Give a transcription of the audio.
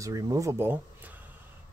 Removable.